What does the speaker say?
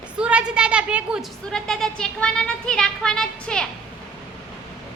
સૂરજ દાદા ભેગું જ. સૂરજ દાદા ચેકવાના નથી, રાખવાના જ છે.